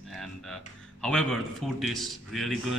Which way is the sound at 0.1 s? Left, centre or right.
Centre.